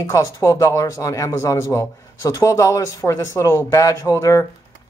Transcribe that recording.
Costs $12 on Amazon as well. So $12 for this little badge holder.